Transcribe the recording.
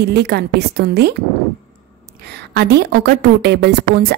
Chilli కనిపిస్తుంది, అది ఒక 2 టేబుల్ స్పూన్స్.